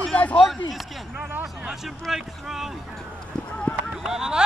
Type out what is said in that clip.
You guys, heartbeat. Watch him break throw.